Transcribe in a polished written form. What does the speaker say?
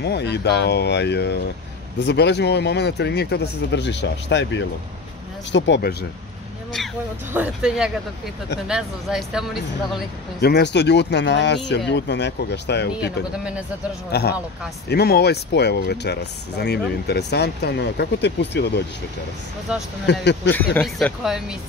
I da, da zabeležimo ovaj moment, jer nije hteo da se zadrži Ša. Šta je bilo? Što pobeže? Nemam pojma, to morate njega da pitate, ne znam, zaista, ja mu nisam davala nikakvu instrukciju. Jel nešto ljut na nas, jel ljut na nekoga, šta je u pitanju? Nije, nego da me ne zadržava malo kasnije. Imamo ovaj spoj evo večeras, zanimljiv, interesantan. Kako te je pustio da dođeš večeras? Pa zašto me ne bi pustio? Emisija koja emisija.